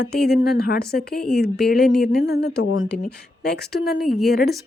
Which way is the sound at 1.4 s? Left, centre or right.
Left.